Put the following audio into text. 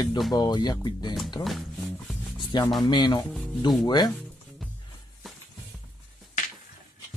Boia qui dentro, stiamo a meno 2.